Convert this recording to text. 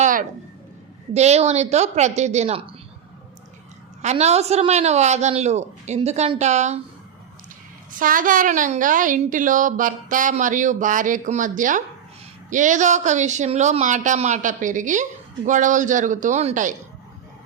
దేవునితో ప్రతిదినం. అనవసరమైన వాదనలు ఎందుకంట? సాధారణంగా ఇంటిలో భర్త మరియు భార్యకు మధ్య ఏదో ఒక విషయంలో మాట మాట పెరిగి గొడవలు జరుగుతూ ఉంటాయి.